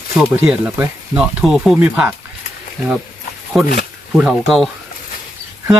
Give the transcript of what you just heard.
ทั่วประเทศแล้วไปเนาะทั่วภูมิภาค นะครับ คนผู้เฒ่าเก่า